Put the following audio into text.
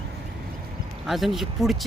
अजून ही पुढची.